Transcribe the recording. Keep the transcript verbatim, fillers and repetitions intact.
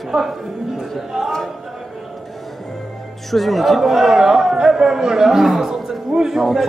Tu choisis une équipe. Voilà, et ben voilà. On prend.